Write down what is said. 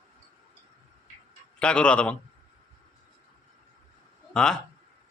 काय करू आता मग? हा.